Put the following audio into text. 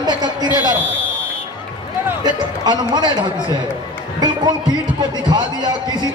लंबे कद की रेडर एक अनमने ढंग से बिल्कुल पीठ को दिखा दिया किसी।